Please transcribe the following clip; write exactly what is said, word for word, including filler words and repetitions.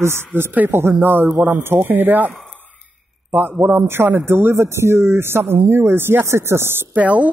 There's, there's people who know what I'm talking about. But what I'm trying to deliver to you, something new, is yes, it's a spell.